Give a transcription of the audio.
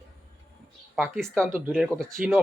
পাকিস্তান তো দূরের কথা, চীনও।